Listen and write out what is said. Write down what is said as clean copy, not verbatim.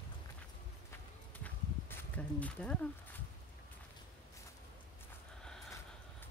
Ganda.